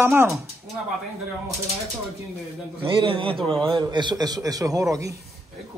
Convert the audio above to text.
La mano. Una patente le vamos a hacer a esto, a ver quién de entonces. Miren esto, caballero. Eso es oro aquí.